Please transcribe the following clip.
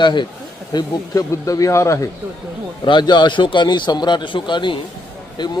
आहेत. हे मुख्य बुद्धविहार आहे. राजा अशोकानी, सम्राट अशोकानी हे.